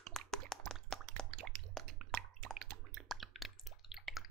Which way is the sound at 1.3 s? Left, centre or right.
Right.